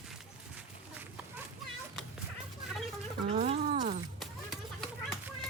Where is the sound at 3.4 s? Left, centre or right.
Right.